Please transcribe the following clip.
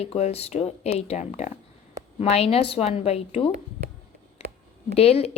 Equals to এই টার্মটা -1/2 del.